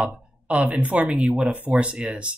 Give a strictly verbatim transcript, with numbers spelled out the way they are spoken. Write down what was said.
Of informing you what a force is.